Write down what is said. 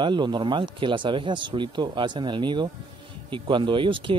Lo normal que las abejas solito hacen el nido y cuando ellos quieren.